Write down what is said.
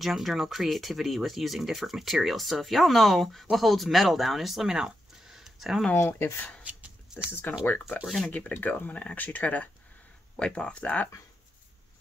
Junk journal creativity with using different materials. So if y'all know what holds metal down, just let me know. So I don't know if this is going to work, but we're going to give it a go. I'm going to actually try to wipe off that.